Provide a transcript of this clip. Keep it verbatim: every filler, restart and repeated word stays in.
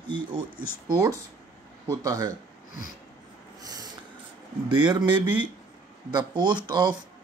E O sports होता है। There may be the post of.